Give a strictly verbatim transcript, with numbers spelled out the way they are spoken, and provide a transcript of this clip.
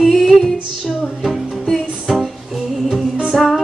It's sure this is our.